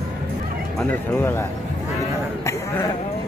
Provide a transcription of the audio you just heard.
Manda el saludo a la...